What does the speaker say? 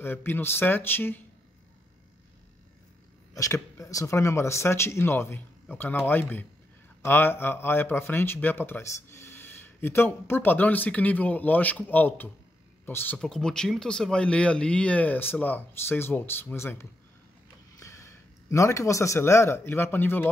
Pino 7, acho que é, se não falha a memória, 7 e 9. É o canal A e B. A é para frente, B é para trás. Então, por padrão, ele fica em nível lógico alto. Então, se você for com o multímetro, você vai ler ali, sei lá, 6 volts, um exemplo. Na hora que você acelera, ele vai para nível